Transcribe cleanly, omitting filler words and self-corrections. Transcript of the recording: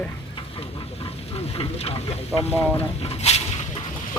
ตมนะ